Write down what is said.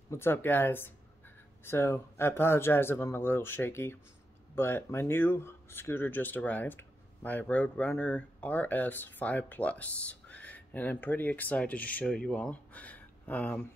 What's up, guys? So, I apologize if I'm a little shaky, but my new scooter just arrived, my Roadrunner RS5 Plus, and I'm pretty excited to show you all.